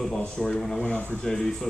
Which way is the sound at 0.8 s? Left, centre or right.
Left.